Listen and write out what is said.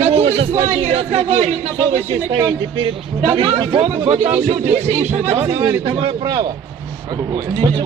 Которые с вами разговаривают на Что вы здесь повышенных стоите перед До нас вы подходите еще ближе и Вам давали такое право. Почему?